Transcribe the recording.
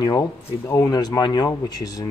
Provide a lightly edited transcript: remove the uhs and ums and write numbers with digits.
The owner's manual, which is in